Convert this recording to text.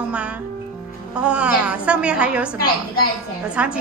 吗？哇，上面还有什么？有长颈。